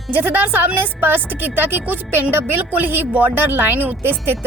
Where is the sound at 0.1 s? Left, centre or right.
Right.